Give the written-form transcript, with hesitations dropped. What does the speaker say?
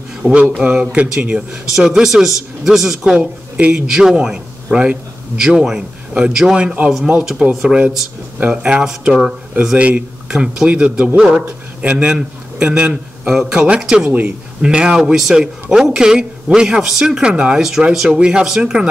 will continue. So this is called a join, right? Join, a join of multiple threads after they completed the work, and then collectively now we say, okay, we have synchronized, right? So we have synchronized.